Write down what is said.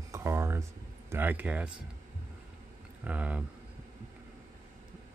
Cars, diecast.